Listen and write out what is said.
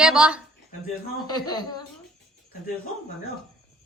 บ่ กันเจอเข้า กันเจอเข้ากันเด้อ